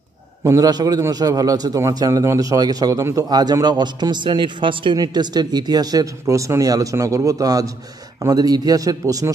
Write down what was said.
বন্ধুরা, আশা করি তোমরা সবাই ভালো আছো। তোমার চ্যানেলে তোমাদের সবাইকে স্বাগতম। তো আজ আমরা অষ্টম শ্রেণীর ফার্স্ট ইউনিট টেস্টের ইতিহাসের প্রশ্ন নিয়ে আলোচনা করব। তো আজ আমাদের ইতিহাসের প্রশ্ন।